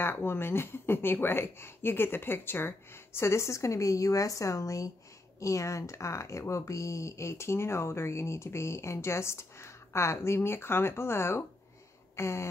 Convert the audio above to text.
Batwoman. Anyway, you get the picture. So this is going to be US only, and it will be 18 and older you need to be. And just leave me a comment below.